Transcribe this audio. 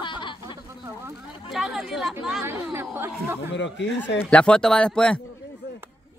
Número 15. La foto va después.